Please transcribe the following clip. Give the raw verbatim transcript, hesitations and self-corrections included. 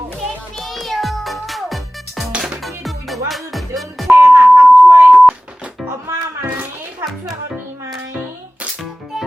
พี่พี่อยู่ อ๋อพี่ดูอยู่ว่าอื่นอื่นแคนอะทำช่วย ออมม่าไหมทำช่วยออนนีไหม